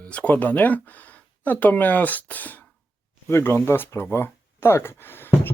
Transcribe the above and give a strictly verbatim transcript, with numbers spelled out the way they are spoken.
składanie. Natomiast wygląda sprawa tak.